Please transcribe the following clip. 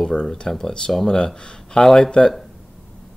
Over a template. So I'm going to highlight that.